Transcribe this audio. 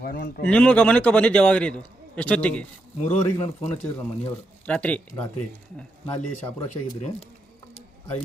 ನಿಮ್ಮ ಗಮನಕ್ಕೆ ಬಂದಿದ್ದು ಯಾವಾಗ ರೀ ಇದು? ಎಷ್ಟೊತ್ತಿಗೆ? 3:30ಗೆ ನಾನು ಫೋನ್ ಹಚ್ಚಿದ್ರು ನಮ್ಮ ಮನೆಯವರು. ರಾತ್ರಿ? ರಾತ್ರಿ. ನಾ ಅಲ್ಲಿ ಶಾಪುರಕ್ಷಾಗಿದ್ರಿ.